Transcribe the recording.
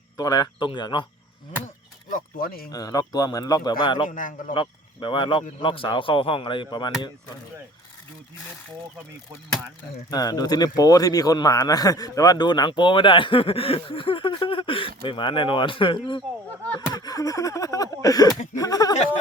ตรงอะไรนะตรงเหงือกเนาะ ล็อกตัวนี่เอง เออล็อกตัวเหมือนล็อกแบบว่าล็อก นิ้วนางก็ล็อก ล็อกแบบว่าล็อกสาวเข้าห้องอะไรประมาณนี้ ดูที่นิ้วโป้เขามีคนหมัน ดูที่นี่โป๊ที่มีคนหมานะ แต่ว่าดูหนังโป๊ไม่ได้ ไม่หมาแน่นอน โป้